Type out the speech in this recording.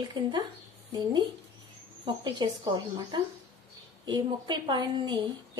కింద దీన్ని ముక్కలు చేసుకోవాలన్నమాట. ఈ ముక్కల పైన.